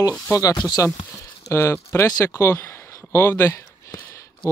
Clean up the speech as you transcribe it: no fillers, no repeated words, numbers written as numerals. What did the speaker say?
Pogaču sam preseko ovde.